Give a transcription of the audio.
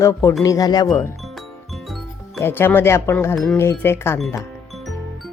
फोडणी झाल्यावर याच्यामध्ये आपण घालून घ्यायचं आहे कांदा.